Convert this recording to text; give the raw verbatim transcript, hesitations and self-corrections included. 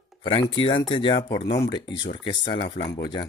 Frankie Dante lleva por nombre y su orquesta La Flamboyant.